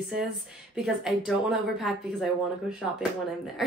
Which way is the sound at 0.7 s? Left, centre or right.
Centre.